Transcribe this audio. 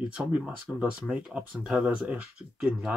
Die Zombie-Masken und das Make-up sind teilweise echt genial.